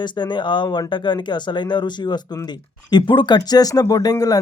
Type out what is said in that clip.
చేస్తేనే ఆ వంటకానికి అసలైన రుచి వస్తుంది. ఇప్పుడు కట్ చేసిన బొడ్డెంగులు.